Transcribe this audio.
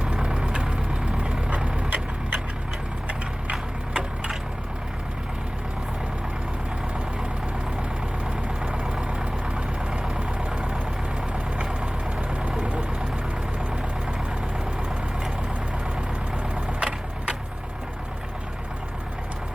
(no speech)